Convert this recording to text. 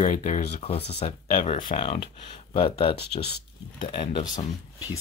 Right there is the closest I've ever found, but that's just the end of some piece.